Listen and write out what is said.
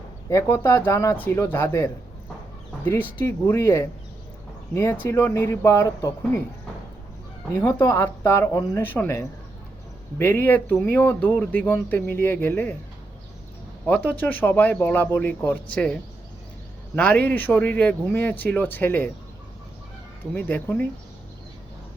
একথা জানা ছিল যাদের, দৃষ্টি ঘুরিয়ে নিয়েছিল নির্বার তখনই। নিহত আত্মার অন্বেষণে বেরিয়ে তুমিও দূর দিগন্তে মিলিয়ে গেলে। অথচ সবাই বলাবলি করছে, নারীর শরীরে ঘুমিয়েছিল ছেলে, তুমি দেখোনি?